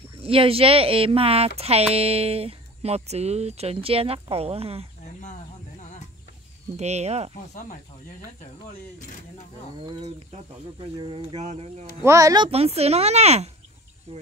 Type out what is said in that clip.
Giờ dễ mà thay một chữ chuẩn chia nó cổ ha. Để á. Wow, lúc bằng sự nó nè.